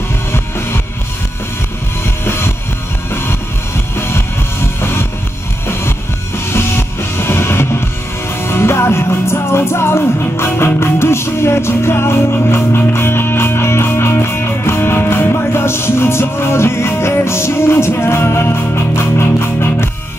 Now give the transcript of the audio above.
压了头鬃，面对新的一天，莫阁想昨日的心痛。